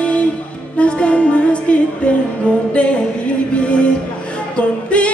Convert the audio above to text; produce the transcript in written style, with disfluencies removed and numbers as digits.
Las ganas que tengo de vivir contigo.